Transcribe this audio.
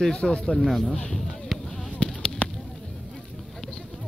І все остальне, да?